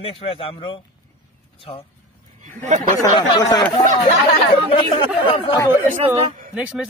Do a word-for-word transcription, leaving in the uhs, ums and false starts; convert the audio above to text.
Next match हाम्रो छ। अब यस्तो नेक्स्ट म्याच।